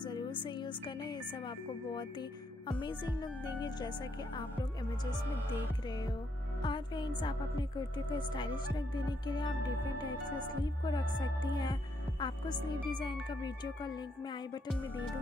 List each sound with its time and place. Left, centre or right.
0.0 s speech: centre
2.8 s a woman's voice: centre
6.6 s a woman's voice: centre
10.6 s a woman's voice: centre